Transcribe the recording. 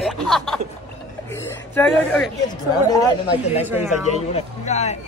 Okay, so we're at And then like the next day he's like, yeah, you wanna. We got.